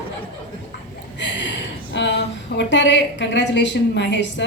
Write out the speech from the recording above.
ಒಟ್ಟಾರೆ congratulation Mahesh sir.